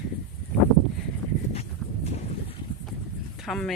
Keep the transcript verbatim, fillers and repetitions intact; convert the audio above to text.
Tam.